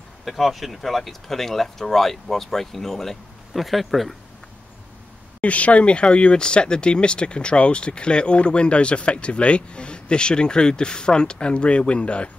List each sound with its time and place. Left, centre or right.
0.2 s speech: centre
5.4 s speech: left